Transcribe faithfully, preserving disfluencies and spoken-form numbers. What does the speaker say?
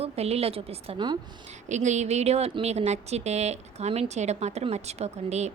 పెళ్ళిళ్ళో చూపిస్తాను. ఇంక ఈ వీడియో మీకు నచ్చితే కామెంట్ చేయడం మాత్రం మర్చిపోకండి.